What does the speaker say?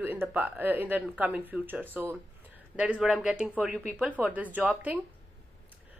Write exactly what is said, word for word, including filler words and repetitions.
In the uh, in the coming future. So that is what I'm getting for you people for this job thing.